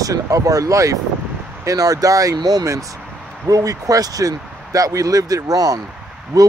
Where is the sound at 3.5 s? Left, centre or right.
Right.